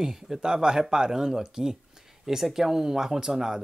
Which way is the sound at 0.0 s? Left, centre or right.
Centre.